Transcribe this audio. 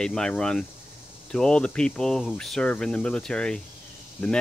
Made my run to all the people who serve in the military, the men.